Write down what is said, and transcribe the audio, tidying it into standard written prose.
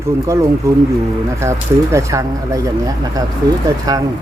ทุนก็ลงทุนอยู่นะครับ ซื้อกระชังอะไรอย่างเงี้ยนะครับ ซื้อกระชัง